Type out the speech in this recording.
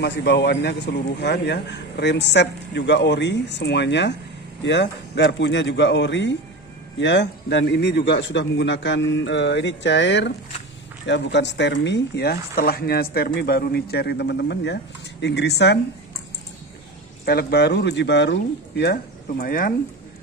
Masih bawaannya keseluruhan ya. Rem set juga ori semuanya ya, garpunya juga ori ya. Dan ini juga sudah menggunakan ini cair ya, bukan stermi ya. Setelahnya stermi baru nih cair teman-teman ya. Inggrisan, pelek baru, ruji baru ya, lumayan.